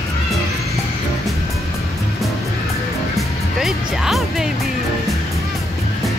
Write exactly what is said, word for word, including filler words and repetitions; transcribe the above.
Good job, baby.